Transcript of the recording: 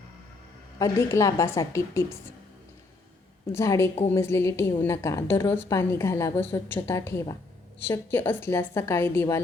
अधिक लाभासाठी टिप्स. झाडे कोमेजलेली ठेवू नका. दररोज पाणी घाला व स्वच्छता ठेवा. शक्य असल्यास सकाळी दिवा.